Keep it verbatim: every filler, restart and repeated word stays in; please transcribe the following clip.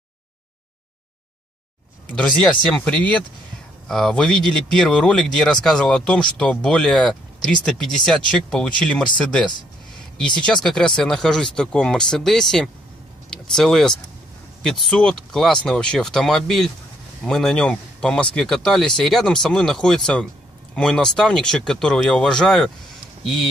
Друзья, всем привет! Вы видели первый ролик, где я рассказывал о том, что более триста пятьдесят человек получили Мерседес. И сейчас как раз я нахожусь в таком Мерседесе си эл эс пятьсот, классный вообще автомобиль. Мы на нем по Москве катались. И рядом со мной находится мой наставник, человек, которого я уважаю. И